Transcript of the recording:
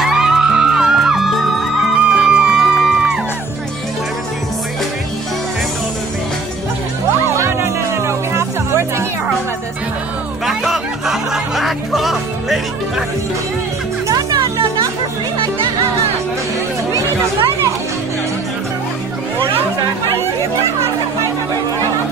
No. We have to. We're taking her home at this point. Back up! Back up! Lady, back! No, not for free like that. We need the money.